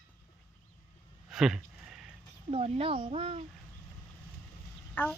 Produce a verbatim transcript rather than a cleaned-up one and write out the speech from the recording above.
โดนน้องว่า เอา